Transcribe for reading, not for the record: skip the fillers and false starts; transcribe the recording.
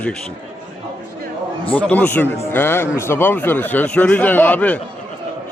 Mutlu musun? He, Mustafa mı söylüyor? Sen söyleyeceksin abi.